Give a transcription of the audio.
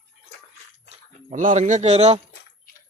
വെള്ളം ഇറങ്ങ കേറാ.